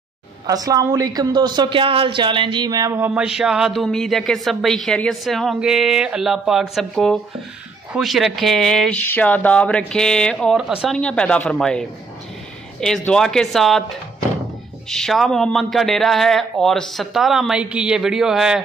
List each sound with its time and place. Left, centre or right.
0.5 s a woman's voice: centre
12.8 s a woman's voice: centre
14.9 s a woman's voice: centre